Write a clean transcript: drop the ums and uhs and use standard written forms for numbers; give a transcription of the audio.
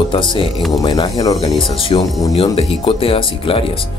JC en homenaje a la organización Unión de Jicoteas y Clarias.